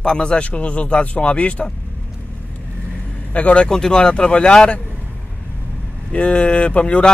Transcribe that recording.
Pá, mas acho que os resultados estão à vista. Agora é continuar a trabalhar para melhorar.